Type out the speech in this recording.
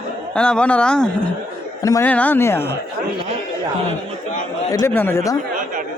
అయినా బాగున్నారా అని మనమేనా నీ? ఎట్లా చెప్పినా జత?